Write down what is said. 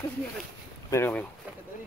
Miren, amigo.